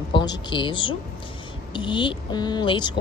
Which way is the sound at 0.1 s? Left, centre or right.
Centre.